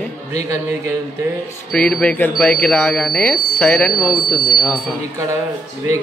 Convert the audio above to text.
Breaker మీదకి వెళ్తే speed breaker పైకి రాగానే సైరన్ మోగుతుంది. ఇక్కడ.